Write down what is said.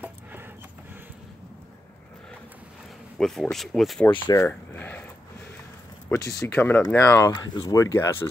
With forced air. What you see coming up now is wood gases.